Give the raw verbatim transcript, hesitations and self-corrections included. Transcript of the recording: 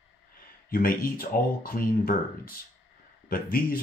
You may eat all clean birds, but these